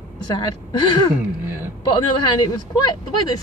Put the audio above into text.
Sad. Yeah. But on the other hand, it was quite, the way they